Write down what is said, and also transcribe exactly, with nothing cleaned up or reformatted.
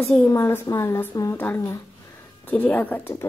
Sih males-males memutarnya, jadi agak cepet.